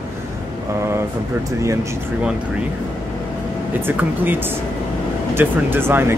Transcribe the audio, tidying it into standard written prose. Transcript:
Compared to the NG313. It's a complete different design.